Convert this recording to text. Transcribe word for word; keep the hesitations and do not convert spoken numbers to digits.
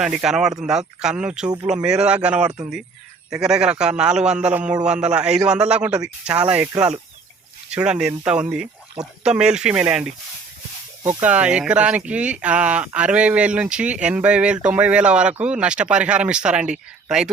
అండి కనబడుతుందా? కన్ను చూపులో మేరదా కనబడుతుంది. దగ్గర దగ్గర ఒక నాలుగు వందల, మూడు వందల, ఐదు వందల దాకా ఉంటుంది. చాలా ఎకరాలు చూడండి ఎంత ఉంది. మొత్తం మేల్ ఫీమేలే అండి. ఒక ఎకరానికి ఆ, అరవై వేల నుంచి ఎనభై వేలు, తొంభై వేల వరకు నష్టపరిహారం ఇస్తారండి రైతు.